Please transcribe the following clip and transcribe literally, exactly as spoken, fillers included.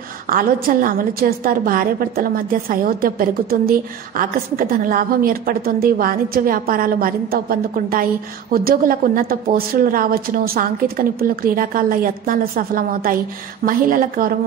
ఆలోచనలు అమలు చేస్తారు. భార్యాభర్తల మధ్య సయోధ్య పెరుగుతుంది. ఆకస్మిక ధనలాభం ఏర్పడుతుంది. వాణిజ్య వ్యాపారాలు మరింత ఊపందుకుంటాయి. ఉద్యోగులకు ఉన్నత పోస్టులు రావచ్చును. సాంకేతిక నిపుణులు, క్రీడాకారుల యత్నాలు సఫలమవుతాయి. మహిళల గౌరవం.